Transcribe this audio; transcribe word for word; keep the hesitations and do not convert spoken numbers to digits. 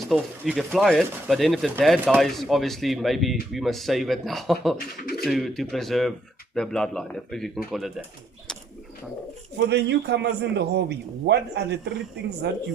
Still, you can fly it, but then if the dad dies, obviously maybe we must save it now to, to preserve the bloodline, if, if you can call it that. For the newcomers in the hobby, what are the three things that you